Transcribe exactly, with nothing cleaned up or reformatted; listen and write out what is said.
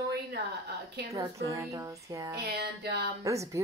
Going, uh, uh, candles burning. Candles, yeah. And um, it was a beautiful.